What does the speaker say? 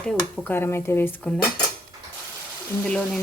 ఉప్పు కారం అయితే వేసుకుందాం. ఇందులో నేను.